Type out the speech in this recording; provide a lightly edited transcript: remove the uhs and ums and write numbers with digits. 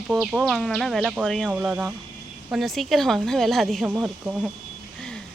போக போக வாங்கினோன்னா விலை குறையும், அவ்வளோதான். கொஞ்சம் சீக்கிரம் வாங்கினா விலை அதிகமாக இருக்கும்.